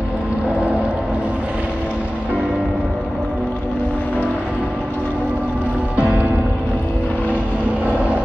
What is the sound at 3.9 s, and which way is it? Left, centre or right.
Vehicle, left.